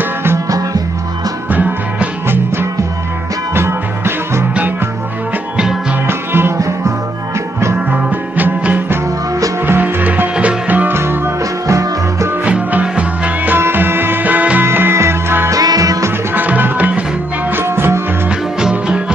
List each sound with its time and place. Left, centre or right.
1.5 s music: right
2.2 s music: right
6.0 s music: right
7.9 s music: right
10.9 s music: right
11.6 s music: right
12.4 s music: right
13.6 s music: right
14.7 s music: right
15.5 s music: right
16.3 s music: right
17.5 s music: right
18.6 s music: centre